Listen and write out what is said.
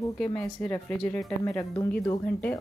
के मैं इसे रेफ्रिजरेटर में रख दूँगी 2 घंटे।